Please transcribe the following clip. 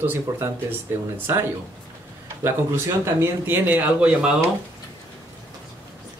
Importantes de un ensayo. La conclusión también tiene algo llamado